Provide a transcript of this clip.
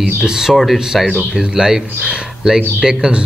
The sordid side of his life, like Dickens'